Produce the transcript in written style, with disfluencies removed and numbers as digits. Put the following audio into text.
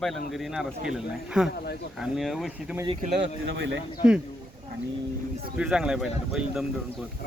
बैलांना कधी नाराज केलेलं नाही. आणि वैशिष्ट्य म्हणजे खिल्ला जातीचा बैल आहे आणि स्पीड चांगला आहे बैलाला, बैल दम धरून पोहतो.